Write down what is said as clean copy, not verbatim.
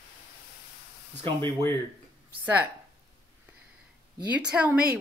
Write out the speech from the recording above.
It's going to be weird. So, you tell me